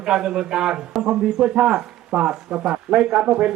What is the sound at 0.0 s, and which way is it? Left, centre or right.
Speech, centre.